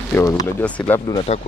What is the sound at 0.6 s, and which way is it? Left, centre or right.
Speech, left.